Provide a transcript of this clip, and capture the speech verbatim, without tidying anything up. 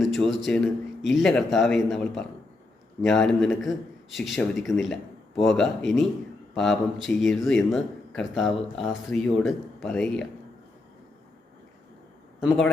ചോദിച്ചതിന് ഇല്ല കർത്താവേ എന്ന് അവൾ പറഞ്ഞു. ഞാനും നിനക്ക് ശിക്ഷ വിധിക്കുന്നില്ല, പോക, ഇനി പാപം ചെയ്യരുത് എന്ന് കർത്താവ് ആ സ്ത്രീയോട് പറയുകയാണ്. നമുക്കവിടെ.